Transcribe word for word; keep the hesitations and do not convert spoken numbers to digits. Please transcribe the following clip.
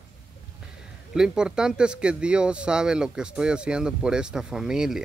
Lo importante es que Dios sabe lo que estoy haciendo por esta familia.